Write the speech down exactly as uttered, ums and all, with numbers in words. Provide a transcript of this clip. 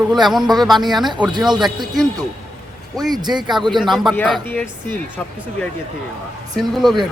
ওগুলো এমনভাবে বানিয়ে আনে অরিজিনাল দেখতে, কিন্তু ওই যে কাগজের নাম্বারটা, বিআরটি এর সিল, সবকিছু বিআরটি থেকে করা। সিলগুলো।